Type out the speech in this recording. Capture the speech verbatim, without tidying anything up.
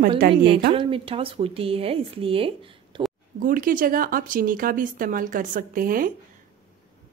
मत डालिएगा, नेचुरल मिठास होती है इसलिए। तो गुड़ की जगह आप चीनी का भी इस्तेमाल कर सकते हैं।